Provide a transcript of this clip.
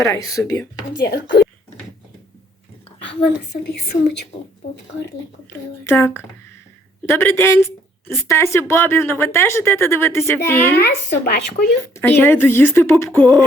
Забирай собі. Дякую. А вона собі сумочку попкорна купила. Так. Добрий день, Стасю Бобівну, ви теж йдете дивитися фільм? Да, з собачкою. А я йду їсти попкорн.